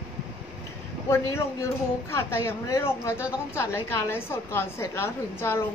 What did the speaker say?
วันนี้ลง YouTube ค่ะ แต่ยังไม่ได้ลงเราจะต้องจัดรายการไลฟ์สดก่อนเสร็จแล้วถึงจะลง